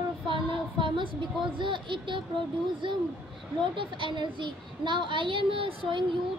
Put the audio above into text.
Farmers because it produces lot of energy. Now I am showing you.